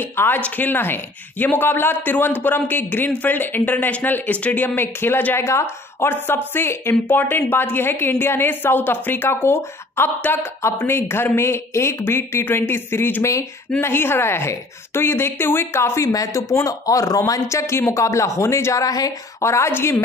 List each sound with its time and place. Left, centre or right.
0.1 s speech: left
5.3 s speech: left
13.2 s speech: left
13.7 s speech: left
16.1 s speech: left
17.3 s speech: left
19.4 s speech: left